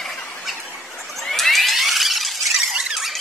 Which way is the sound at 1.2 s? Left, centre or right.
Centre.